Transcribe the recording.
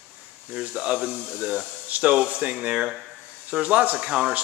There's the oven, the stove thing there. So there's lots of counter